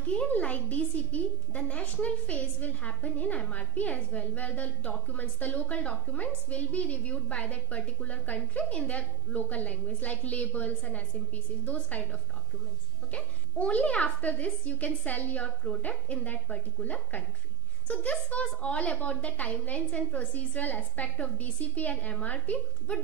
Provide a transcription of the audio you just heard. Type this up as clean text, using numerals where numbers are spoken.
Again, like DCP, the national phase will happen in MRP as well, where the documents, the local documents will be reviewed by that particular country in their local language, like labels and SMPCs, those kind of documents. Okay, only after this you can sell your product in that particular country. So this was all about the timelines and procedural aspect of DCP and MRP. But